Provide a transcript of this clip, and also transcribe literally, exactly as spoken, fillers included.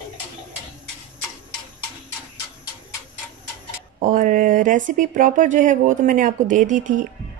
और recipe proper जो है वो तो मैंने आपको दे दी थी।